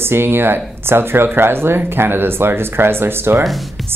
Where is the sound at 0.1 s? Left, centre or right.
Right.